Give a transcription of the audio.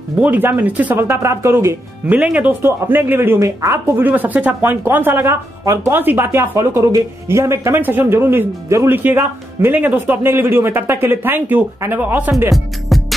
Board exam में निश्चित सफलता प्राप्त करोगे। मिलेंगे दोस्तों अपने अगले वीडियो में। आपको वीडियो में सबसे अच्छा पॉइंट कौन सा लगा और कौन सी बातें आप फॉलो करोगे, यह हमें कमेंट सेक्शन में जरूर जरूर लिखिएगा। मिलेंगे दोस्तों अपने अगले वीडियो में, तब तक के लिए thank you and have awesome day.